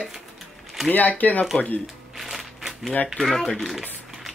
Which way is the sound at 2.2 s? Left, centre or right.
Centre.